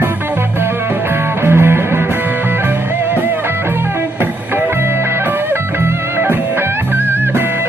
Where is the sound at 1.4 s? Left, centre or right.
Right.